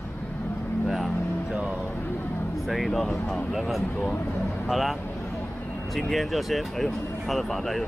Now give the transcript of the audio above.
对啊，就生意都很好，人很多。好啦，今天就先，哎呦，他的发带又。